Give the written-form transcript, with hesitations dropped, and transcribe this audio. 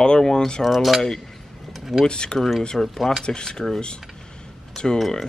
Other ones are like wood screws or plastic screws to